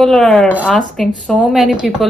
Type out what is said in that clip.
People are asking, so many people.